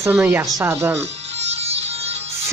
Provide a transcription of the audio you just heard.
Yaşadın.